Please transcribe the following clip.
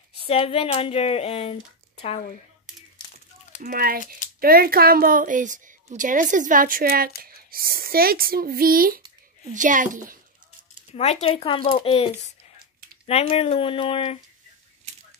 7 Under, and Tower. My third combo is Genesis Valtryek, 6V Jaggy. My third combo is Nightmare Luinor,